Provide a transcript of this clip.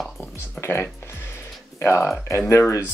Problems, okay? And there is